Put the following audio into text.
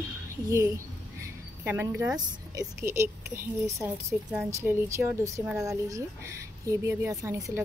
ये lemon grass, इसकी एक ये साइड से एक ब्रांच ले लीजिए और दूसरे में लगा लीजिए, ये भी अभी आसानी से लग।